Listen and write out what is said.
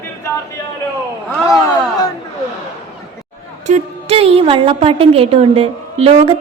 ചുറ്റും ഈ വള്ളപ്പാട്ടും കേട്ടുകൊണ്ട് ലോക.